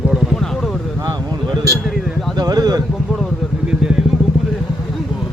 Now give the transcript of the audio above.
கொம்போட வருது. மூணு வருது. இந்த வருது. கொம்போட வருது. இதுவும் கொம்பு.